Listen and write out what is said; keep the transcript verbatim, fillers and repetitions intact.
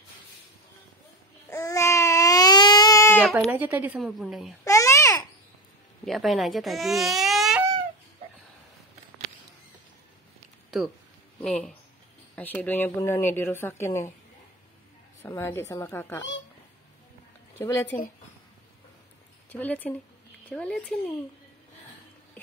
Diapain aja tadi sama bundanya? Mama. Diapain aja tadi? Tuh, nih, eyeshadownya bunda nih dirusakin nih. Sama adik sama kakak. Coba lihat sini. Coba lihat sini. Coba lihat sini.